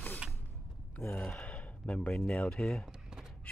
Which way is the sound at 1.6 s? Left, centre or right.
Left.